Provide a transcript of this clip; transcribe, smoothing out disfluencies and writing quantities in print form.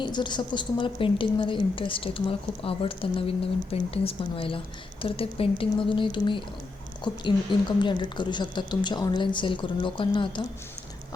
जर सपोज तुम्हाला पेंटिंगमध्ये इंटरेस्ट आहे, तुम्हाला खूप आवडतं नवीन नवीन पेंटिंग्स बनवायला, तर ते पेंटिंगमधूनही तुम्ही खूप इन्कम जनरेट करू शकता तुमच्या ऑनलाईन सेल करून. लोकांना आता.